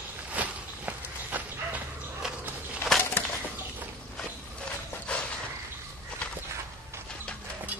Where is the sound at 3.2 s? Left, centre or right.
Left.